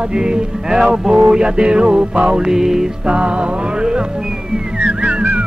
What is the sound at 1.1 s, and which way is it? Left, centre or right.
Music, right.